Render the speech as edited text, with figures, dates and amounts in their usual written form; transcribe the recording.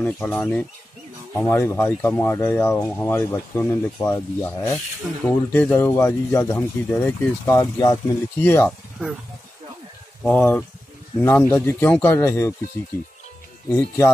फलाने हमारे भाई का मर्डर या हमारे बच्चों ने लिखवा दिया है, तो उल्टे दरोगा जी या धमकी दे रहे कि इसका अज्ञात में लिखिए आप और नाम दर्ज क्यों कर रहे हो किसी की, क्या।